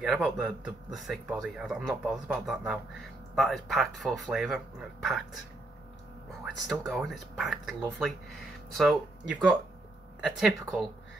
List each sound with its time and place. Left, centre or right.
0.0 s speech: centre
6.4 s speech: centre